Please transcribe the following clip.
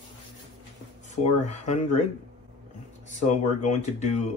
400. So we're going to do